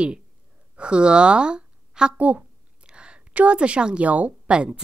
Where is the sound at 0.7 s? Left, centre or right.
Centre.